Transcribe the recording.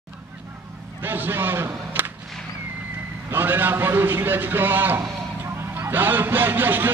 Pozor! No nedá poruší teďko. David teď ještě.